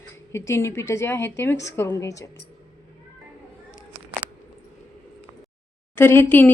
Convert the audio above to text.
हे तिन्ही पिठं जे आहेत ते मिक्स करून घ्यायचे. तर हे तिन्ही.